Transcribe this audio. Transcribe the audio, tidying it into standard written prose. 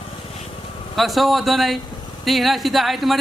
કશો વાંધો નહીં, 30ના સીધા 60 મળી.